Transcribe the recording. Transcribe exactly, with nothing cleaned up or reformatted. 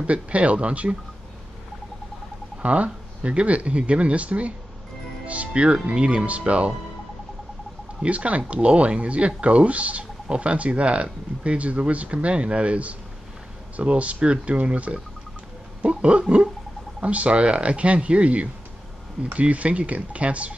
A bit pale, don't you? Huh? You're giving you're giving this to me? Spirit medium spell. He's kind of glowing. Is he a ghost? Well, fancy that. Page of the Wizard Companion, that is. It's a little spirit doing with it. I'm sorry, I, I can't hear you. Do you think you can can't?